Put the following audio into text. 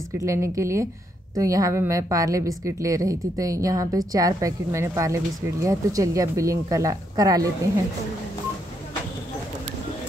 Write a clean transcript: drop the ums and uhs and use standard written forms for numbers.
Biscuit लेने के लिए। तो यहाँ पे मैं पार्ले बिस्किट ले रही थी, तो यहाँ पे 4 पैकेट मैंने पार्ले बिस्किट लिया है। तो चलिए अब बिलिंग करा लेते हैं।